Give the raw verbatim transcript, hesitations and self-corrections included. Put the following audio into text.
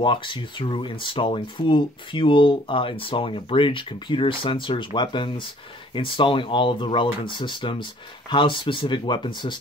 Walks you through installing fuel, fuel uh, installing a bridge, computers, sensors, weapons, installing all of the relevant systems, how specific weapon systems.